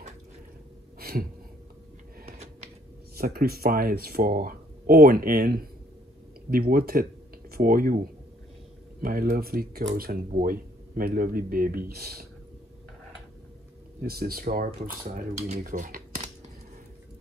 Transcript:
Sacrifice for all and devoted for you, my lovely girls and boy, my lovely babies. This is raw apple cider vinegar.